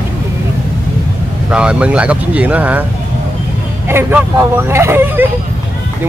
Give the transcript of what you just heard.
Rồi mình lại góc chính diện nữa hả? Em góc màu quần em. Nhưng